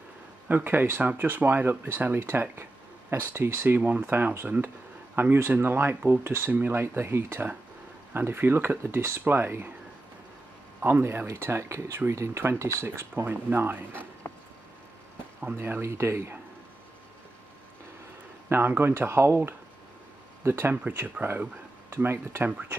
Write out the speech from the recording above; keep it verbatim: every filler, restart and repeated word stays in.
Okay, so I've just wired up this Elitech S T C one thousand. I'm using the light bulb to simulate the heater, and if you look at the display on the Elitech, it's reading twenty-six point nine on the L E D. Now I'm going to hold the temperature probe to make the temperature